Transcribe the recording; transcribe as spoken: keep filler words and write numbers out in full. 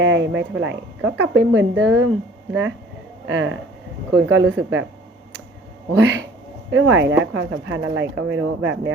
ไม่เท่าไหร่ ก็กลับไปเหมือนเดิมนะอ่าคุณก็รู้สึกแบบ โอ้ยไม่ไหวแล้วความสัมพันธ์อะไรก็ไม่รู้แบบเนี้ย